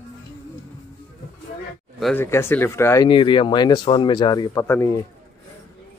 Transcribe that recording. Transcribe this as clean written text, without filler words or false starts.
वैसे कैसी लिफ्ट है, आ ही नहीं रही है, -1 में जा रही है, पता नहीं है।